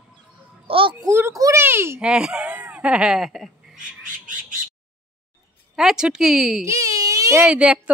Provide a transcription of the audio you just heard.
ও কুরকুরি। হ্যাঁ হ্যাঁ ছুটকি, এই দেখ তো।